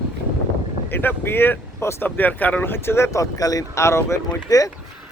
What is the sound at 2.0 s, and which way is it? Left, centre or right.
Speech, left.